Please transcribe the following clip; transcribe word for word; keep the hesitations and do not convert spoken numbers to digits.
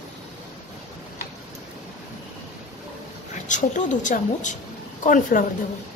আর ছোট দু চামচ কর্নফ্লাওয়ার দেবো।